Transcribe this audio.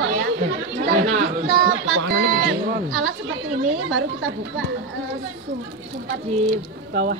Kita pakai alat seperti ini, baru kita buka sumpat di bawah.